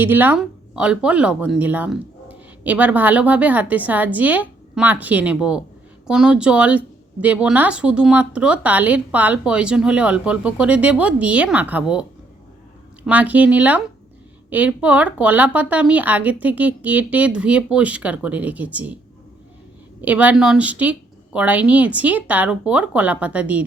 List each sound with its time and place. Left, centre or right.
0.0 s a woman's voice: centre
13.1 s a woman's voice: centre
20.0 s a woman's voice: centre